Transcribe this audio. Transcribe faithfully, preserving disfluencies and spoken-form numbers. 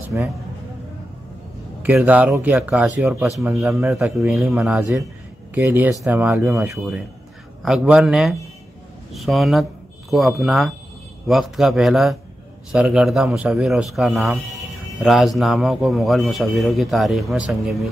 में किरदारों की अक्कासी और पस मंज़र में तकवीनी मनाजिर के लिए इस्तेमाल भी मशहूर है। अकबर ने सोनत को अपना वक्त का पहला सरगर्दा मुसव्विर और उसका नाम राजनामा को मुग़ल मुसव्विरों की तारीख़ में संग।